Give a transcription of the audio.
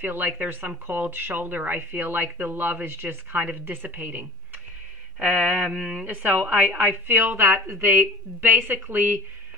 Feel like there's some cold shoulder. I feel like the love is just kind of dissipating. So I feel that they basically